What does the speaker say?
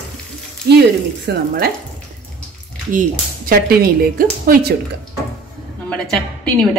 ഈ ഒരു മിക്സ് നമ്മളെ ഈ ചട്ടിനിയിലേക്ക് ഒഴിച്ചു കൊടുക്കുക. നമ്മുടെ ചട്ടിനി ഇവിടെ